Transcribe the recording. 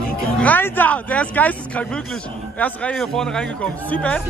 Rein da! Der ist geisteskrank, wirklich. Erste Reihe hier vorne reingekommen. Super.